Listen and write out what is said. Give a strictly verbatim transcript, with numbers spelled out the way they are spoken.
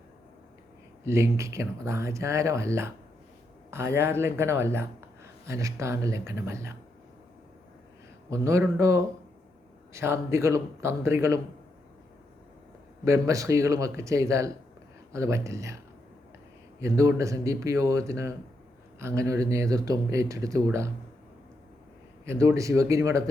ലംഘിക്കണം. അത് ആചാരമല്ല, ആചാരലംഘനമല്ല, അനുഷ്ഠാന ലംഘനമല്ല. ഒന്നോ രണ്ടോ ശാന്തികളും തന്ത്രികളും ബ്രഹ്മശ്രീകളുമൊക്കെ ചെയ്താൽ അത് പറ്റില്ല. എന്തുകൊണ്ട് S N D P യോഗത്തിന് അങ്ങനെ ഒരു നേതൃത്വം ഏറ്റെടുത്തുകൂടാ? എന്തുകൊണ്ട് ശിവഗിരി മഠത്തിന്?